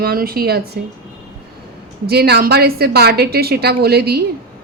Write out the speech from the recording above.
মানুষই আছে। যে নাম্বার এসছে বার্থডেটে সেটা বলে দিই।